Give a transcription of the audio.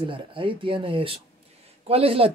Ahí tiene eso. ¿Cuál es la